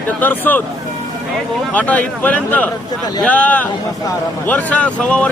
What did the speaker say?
ते तरसोद फाटा इथपर्यंत या वर्षा सव्वा.